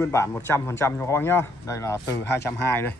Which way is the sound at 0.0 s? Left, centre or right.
Centre.